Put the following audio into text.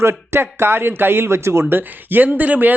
ഒറ്റ കാര്യം കയ്യിൽ വെച്ചുകൊണ്ട് എന്തിനും.